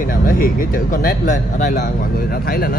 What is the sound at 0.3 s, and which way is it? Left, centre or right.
Speech, left.